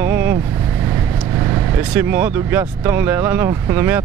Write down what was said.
Esse modo gastão dela não me